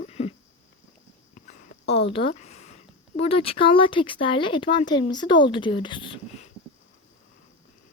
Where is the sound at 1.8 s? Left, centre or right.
Centre.